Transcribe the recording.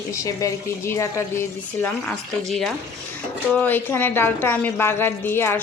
হিসেবে আর কি জিরাটা দিয়ে দিছিলাম, আস্ত জিরা। তো এখানে ডালটা আমি বাগার দিই আর।